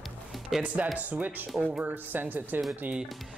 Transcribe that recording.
It's that switch over sensitivity.